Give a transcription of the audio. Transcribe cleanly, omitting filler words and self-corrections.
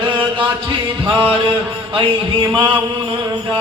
गाची धार ऐही माऊन.